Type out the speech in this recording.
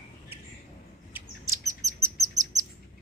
(no speech)